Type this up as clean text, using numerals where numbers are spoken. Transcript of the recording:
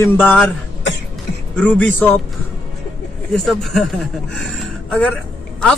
बार, Ruby shop, ये सब। अगर आप।